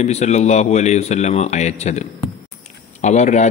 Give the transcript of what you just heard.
നബി സല്ലല്ലാഹു അലൈഹി വസല്ലമ അയച്ചത്. അവർ.